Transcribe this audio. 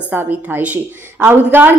સાબિત થાય છે. આ ઉદ્ગાર.